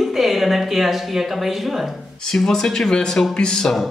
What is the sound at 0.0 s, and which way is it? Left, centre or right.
Speech, centre.